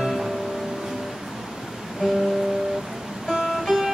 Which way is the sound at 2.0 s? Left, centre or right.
Centre.